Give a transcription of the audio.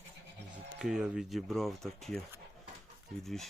Зубки я відібрав такі від.